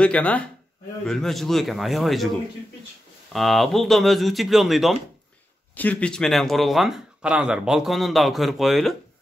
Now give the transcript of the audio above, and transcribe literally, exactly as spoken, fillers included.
Экен, а? Бөлмө жылуу экен, аябай жылуу. Кирпич. Бул дом өзү утепленный дом, кирпич менен курулган. Караңыздар, балконун дагы көрүп коелу.